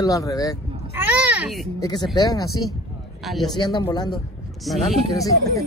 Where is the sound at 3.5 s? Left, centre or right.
Centre.